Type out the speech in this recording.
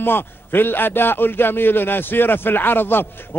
في الأداء الجميل. نسير في العرض.